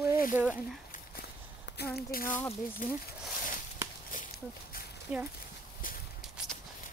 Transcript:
We're doing. Minding our business. Yeah.